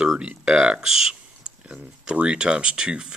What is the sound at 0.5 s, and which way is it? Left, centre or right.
Speech, right.